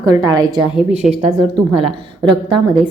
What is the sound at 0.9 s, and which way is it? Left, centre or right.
Speech, right.